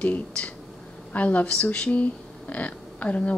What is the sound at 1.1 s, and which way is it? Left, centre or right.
Speech, left.